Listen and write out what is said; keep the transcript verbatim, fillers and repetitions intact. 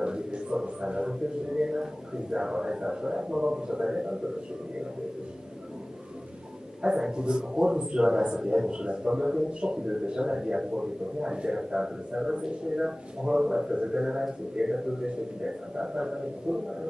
Szakosztály vezetőségének, Krízával ezzel saját magam és az egyetem közösségi életét is. Ezen kívül a Corvus Csillagászati Egyesület tagjaként sok időt és energiát fordítok nyári gyerektábori szervezésére, ahol a következő generációk érdeklődését igyekszem felkelteni a tudományos.